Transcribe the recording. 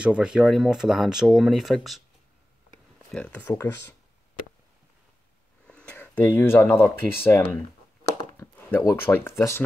Over here anymore for the Han Solo minifigs. Get the focus. They use another piece that looks like this.